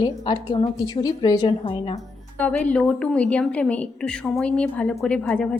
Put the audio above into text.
আর কোনো কিছুরই প্রয়োজন হয় না। তবে low to medium ফ্লেমে একটু সময় নিয়ে ভালো করে ভাজা ভাজা।